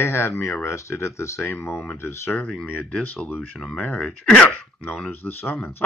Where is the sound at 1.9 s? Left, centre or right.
Left.